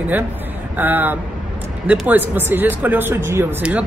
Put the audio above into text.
né? Depois que você já escolheu o seu dia, você já